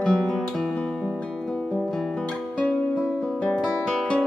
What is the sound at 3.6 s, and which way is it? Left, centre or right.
Music, centre.